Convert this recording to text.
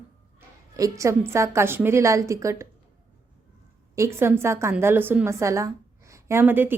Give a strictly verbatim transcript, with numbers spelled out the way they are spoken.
एक चमचा काश्मीरी लाल तिखट, एक चमचा कांदा लसूण मसाला. यामध्ये.